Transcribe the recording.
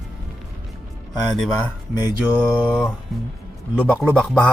Ah, di ba? Medyo lubak-lubak, baha.